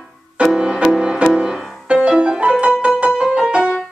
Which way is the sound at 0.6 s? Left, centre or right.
Right.